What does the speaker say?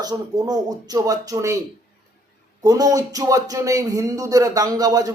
কোনো উচ্চবাচ্য নেই, কোনো উচ্চবাচ্য নেই। হিন্দুদের দাঙ্গাবাজ।